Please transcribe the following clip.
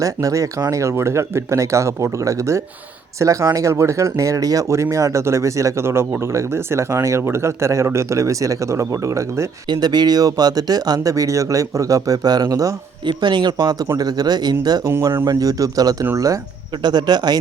நிறைய காணிகள் வீடுகள் விற்பனைக்காக போட்டு கிடக்குது. சில காணிகள் வீடுகள் நேரடியாக உரிமையாளர் தொலைபேசி இலக்கத்தோட போட்டு கிடக்குது. சில காணிகள் வீடுகள் தரகருடைய தொலைபேசி இலக்கத்தோட போட்டு கிடக்குது. இந்த வீடியோவை பார்த்துட்டு அந்த வீடியோக்களையும் ஒரு காப்பை பாருங்கதோ. இப்போ நீங்கள் பார்த்து கொண்டிருக்கிற இந்த உங்கள் நண்பன் யூடியூப் தளத்தினுள்ள கிட்டத்தட்ட